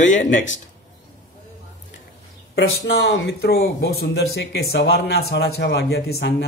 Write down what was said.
જોઈએ નેક્સ્ટ પ્રશ્ન મિત્રો, બહુ સુંદર છે કે સવારના 6:30 વાગ્યાથી સાંજના